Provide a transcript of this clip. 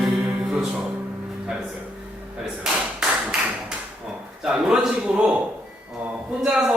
그렇죠. 잘했어요. 잘했어요. 자, 이런 식으로 혼자서.